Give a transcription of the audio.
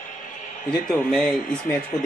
ठीक है, तो मैं इस मैच को।